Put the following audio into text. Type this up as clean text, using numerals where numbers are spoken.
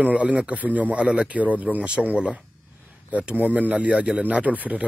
Ali ŋa kafu ɲoo ma Ala la keeroo doroŋ ŋa soŋ wo la. Tumoo meŋ na ali ye a je le, niŋ atolu futata.